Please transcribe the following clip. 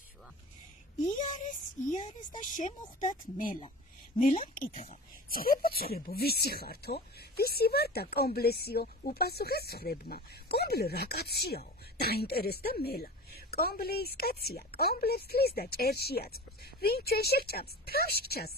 იარეს, იარეს და შემოხვდათ მელა. მელამ კითხა: ცხვრებო, ცხვრებო, ვისი ხართო? ვისი ვართ და კომბლესიო, უპასუხეს ცხვრებმა. კომბლე რა კაციაო? დაინტერესდა მელა. კომბლე ის კაცია, კომბლებს თლის და ჭერში აწყობს. ვინც ჩვენ შეგჭამს, თავს შგჩას.